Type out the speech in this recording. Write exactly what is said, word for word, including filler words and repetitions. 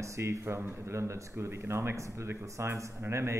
S c from the London School of Economics and Political Science and an M A.